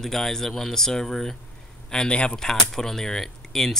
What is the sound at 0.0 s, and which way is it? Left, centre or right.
Speech, centre.